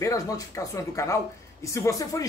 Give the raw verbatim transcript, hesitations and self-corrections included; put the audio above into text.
As notificações do canal. E se você for